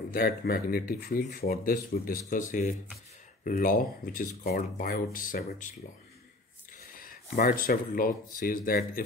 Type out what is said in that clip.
That magnetic field, for this we discuss a law which is called Biot-Savart's law. Biot-Savart law says that if